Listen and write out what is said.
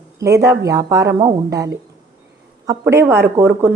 లేదా వ్యాపారమో ఉండాలి. అప్పుడే వారు కోరుకున్న.